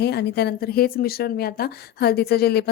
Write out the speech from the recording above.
आणि त्यानंतर हेच मिश्रण मी आता हळदीचं जे लेपन.